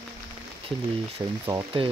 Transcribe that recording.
Thiaj li sawv ntxov tej.